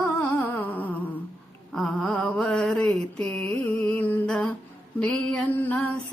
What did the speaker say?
ಆವ ರೀತಿಯಿಂದ ನೀಯನ್ನ.